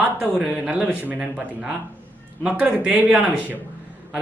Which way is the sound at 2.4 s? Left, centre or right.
Centre.